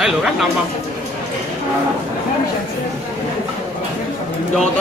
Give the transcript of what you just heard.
Thấy lượng khách đông không? Vô.